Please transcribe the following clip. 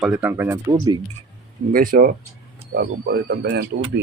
Palit ang kanyang tubig. Yun guys, oh. Bagong palit ang kanyang tubig.